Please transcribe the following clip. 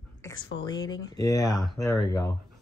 Exfoliating? Yeah, there we go.